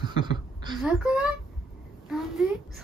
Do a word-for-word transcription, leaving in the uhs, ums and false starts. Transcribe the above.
やばくない？なんで？